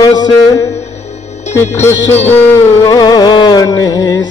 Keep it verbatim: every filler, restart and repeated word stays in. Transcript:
से कि खुशबू आ नहीं।